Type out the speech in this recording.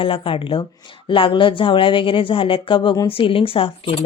काढलं. लागलं झावळ्या वगैरे झाल्यात का बघून सिलिंग साफ केलं.